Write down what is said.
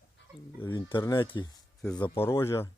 В інтернеті, це з Запорожжя.